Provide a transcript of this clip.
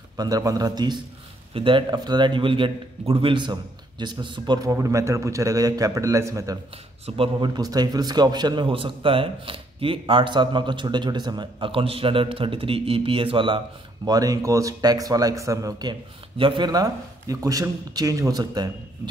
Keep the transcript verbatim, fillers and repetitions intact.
पंद्रह पंद्रह तीस। फिर that after that you will get goodwill sum, जिसमें super profit method पूछा रहेगा या capitalise method. Super profit पूछता है। फिर उसके ऑप्शन में हो सकता है कि आठ सात मार्क का छोटे छोटे सम है, account standard thirty three E P S वाला, borrowing cost, tax वाला एक सम है, ओके। या फिर ना ये क्वेश्चन चेंज हो सकता है।